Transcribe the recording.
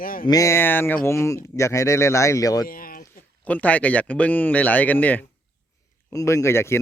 แม่นครับผม อยากให้ได้หลายๆ เหลียว แม่น คนไทยก็อยากเบิ่งหลายๆ กันเด้ คนเบิ่งก็อยากเห็น